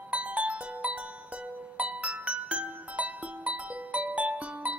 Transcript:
(no speech)